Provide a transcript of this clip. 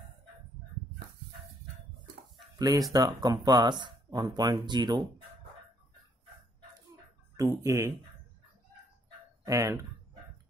Place the compass on point 0 to A and